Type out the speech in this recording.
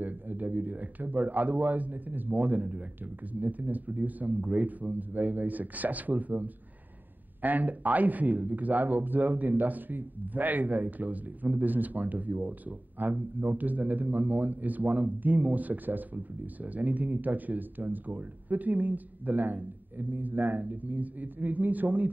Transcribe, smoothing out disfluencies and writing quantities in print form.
A debut director, but otherwise Nitin is more than a director, because Nitin has produced some great films, very, very successful films. And I feel, because I've observed the industry very, very closely, from the business point of view also, I've noticed that Nitin Manmohan is one of the most successful producers. Anything he touches turns gold. Prithvi means the land, it means land, it means so many